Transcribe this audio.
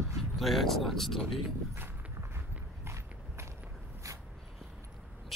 Tak jak znak stoi.